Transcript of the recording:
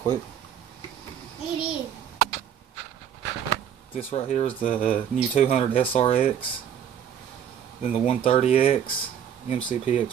Quick. It is. This right here is the new 200 SRX, then the 130X, MCPX